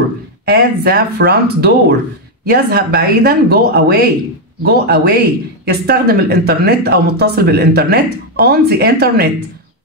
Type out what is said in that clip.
At the front door. يذهب بعيدا go away، go away. يستخدم الإنترنت أو متصل بالإنترنت on the internet.